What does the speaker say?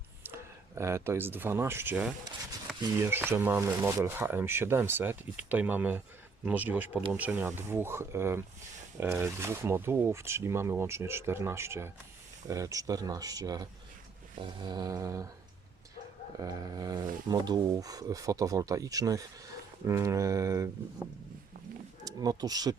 To jest 12 i jeszcze mamy model HM700 i tutaj mamy możliwość podłączenia dwóch modułów, czyli mamy łącznie 14 modułów fotowoltaicznych. No tu